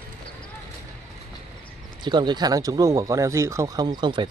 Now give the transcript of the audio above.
Chứ còn cái khả năng chống rung của con LG không phải.